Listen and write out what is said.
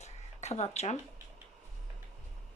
Kapatacağım.